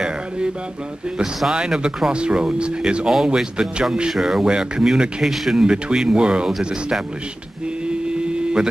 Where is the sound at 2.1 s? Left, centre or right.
Centre.